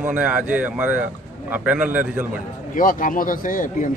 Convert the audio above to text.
અને આજે અમારે આ પેનલને રિઝલ્ટ મળ્યું છે. કેવા કામો થશે એપીએમસી?